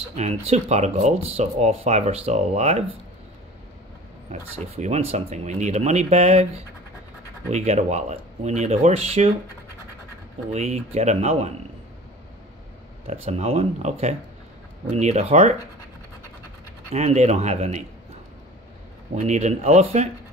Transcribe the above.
And 2 pot of golds, so all 5 are still alive. Let's see if we win something. We need a money bag. We get a wallet. We need a horseshoe. We get a melon. That's a melon? Okay. We need a heart. And they don't have any. We need an elephant.